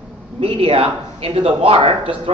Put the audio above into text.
media into the water, just throw